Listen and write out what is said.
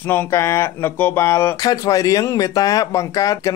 ស្នងការនគរបាលខេត្តស្វាយរៀងមេត្តាបង្កើតគ